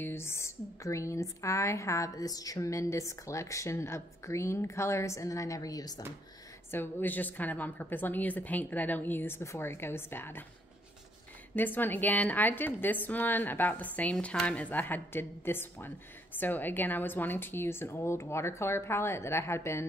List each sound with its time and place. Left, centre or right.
0.0 s speech: left
6.7 s a woman's voice: left
11.5 s a woman's voice: left